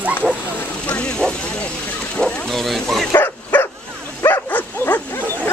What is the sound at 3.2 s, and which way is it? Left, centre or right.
Dog, left.